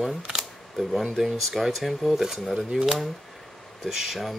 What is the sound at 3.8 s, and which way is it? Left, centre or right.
Speech, centre.